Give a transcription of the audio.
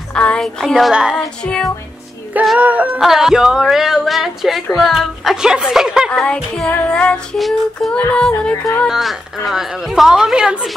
I know that. Let you go. Your electric love. I can't sing that. I can't let you go now that I got. I'm not. Follow me on.